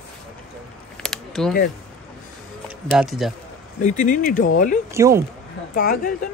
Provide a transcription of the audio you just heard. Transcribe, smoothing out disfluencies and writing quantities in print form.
तू डालती जा। इतनी नहीं डाल। क्यों? पागल तो।